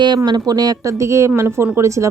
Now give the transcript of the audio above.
মানে 12:45টার দিকে মানে ফোন করেছিলাম।